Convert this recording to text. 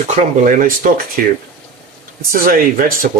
To crumble in a stock cube. This is a vegetable.